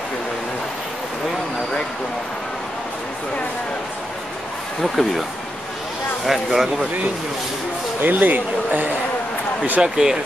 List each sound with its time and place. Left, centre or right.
4.8 s speech: centre
6.2 s speech: centre
8.0 s speech: right
9.8 s speech: centre